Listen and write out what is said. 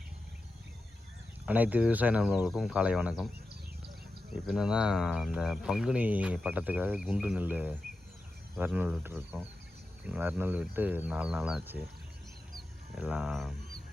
அனைத்து விவசாய நண்பர்களுக்கும் காலை வணக்கம். இப்போ என்னென்னா, அந்த பங்குனி பட்டத்துக்காக குண்டு நெல் வரநெல் விட்டுருக்கோம். வரநெல் விட்டு 4 நாள் ஆச்சு. எல்லாம்.